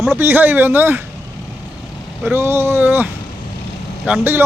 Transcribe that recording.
നമ്മളിപ്പോൾ ഈ ഹൈവേന്ന് ഒരു 2 കിലോമീറ്റർ.